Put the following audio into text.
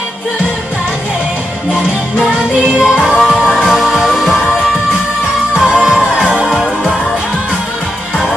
그만해. 나는 아니야.